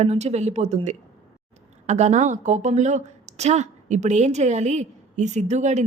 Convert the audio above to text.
నుంచి వెళ్ళిపోతుంది. అగనా కోపంలో, ఛా ఇప్పుడు ఏం చేయాలి, ఈ సిద్ధుగాడి.